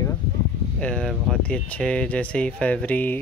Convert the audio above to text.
बहुत ही अच्छे जैसे ही फरवरी।